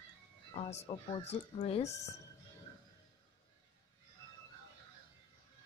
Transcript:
As opposite rays.